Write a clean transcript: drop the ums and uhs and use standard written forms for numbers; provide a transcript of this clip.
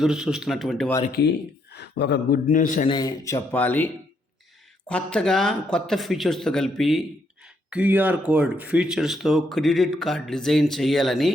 ఎదురు చూస్తున్నటువంటి వారికి ఒక గుడ్ న్యూస్ అనే చెప్పాలి. కొత్తగా కొత్త ఫీచర్స్తో కలిపి QR code ఫీచర్స్తో credit card design చేయాలని.